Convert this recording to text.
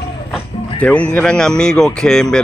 De un gran amigo que en